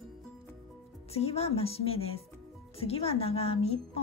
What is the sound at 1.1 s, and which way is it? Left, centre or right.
Speech, left.